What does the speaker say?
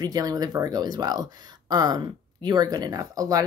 Be dealing with a Virgo as well. You are good enough. A lot